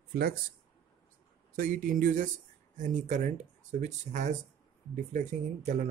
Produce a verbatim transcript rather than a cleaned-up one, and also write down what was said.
Flux, so it induces any current, so which has deflection in galvanometer.